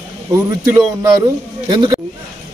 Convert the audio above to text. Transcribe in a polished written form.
వృత్తిలో ఉన్నారు. ఎందుకంటే.